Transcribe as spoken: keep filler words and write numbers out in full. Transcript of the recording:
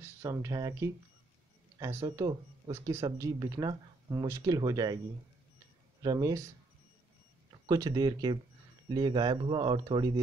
समझाया कि ऐसे तो उसकी सब्जी बिकना मुश्किल हो जाएगी। रमेश कुछ देर के लिए गायब हुआ और थोड़ी देर।